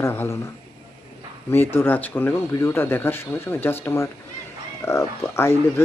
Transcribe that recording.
ভালো না, মেয়ে তো রাজকন্যা। এবং ভিডিওটা দেখার সঙ্গে সঙ্গে জাস্ট আমার I level.